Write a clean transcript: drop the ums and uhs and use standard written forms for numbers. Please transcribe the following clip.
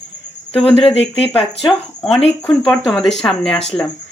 তো বন্ধুরা দেখতেই পাচ্ছ অনেকক্ষণ পর তোমাদের সামনে আসলাম।